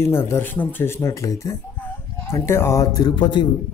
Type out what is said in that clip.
ఈయన దర్శనం చేసినట్లయితే అంటే ఆ తిరుపతి.